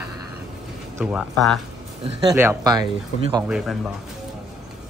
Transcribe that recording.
ตั๋วปะ แล้วไป บ่มีของเวฟแม่นบ่